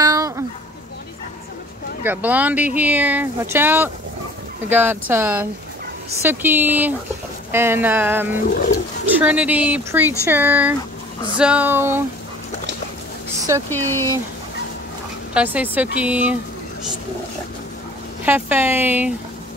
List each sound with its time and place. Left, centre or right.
0.0 s a sound: centre
2.0 s speech: centre
8.5 s speech: left
9.1 s speech: centre
13.7 s speech: centre
15.3 s speech: centre
18.2 s speech: centre